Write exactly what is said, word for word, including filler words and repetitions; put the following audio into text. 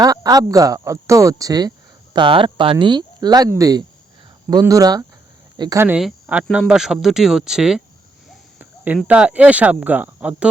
আবগা অর্থ হচ্ছে তার পানি লাগবে। বন্ধুরা, এখানে আট নাম্বার শব্দটি হচ্ছে এন্তা এ সাবগা অর্থ।